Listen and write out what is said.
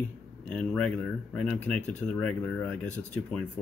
and regular. Right now I'm connected to the regular. I guess it's 2.4.